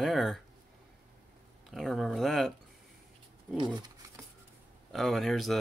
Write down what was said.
There. I don't remember that. Ooh. Oh, and here's